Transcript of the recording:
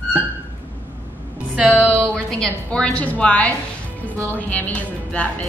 So we're thinking 4 inches wide, because little Hammy isn't that big.